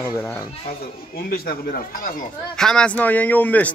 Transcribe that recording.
Qilib beramiz. Hozir 15 dan qilib beramiz, hammasini olsa. Hammasini olganga 15.